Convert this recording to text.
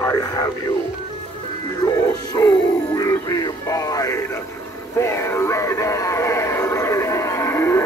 I have you, your soul will be mine forever!